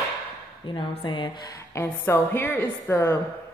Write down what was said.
You know what I'm saying? And so here is the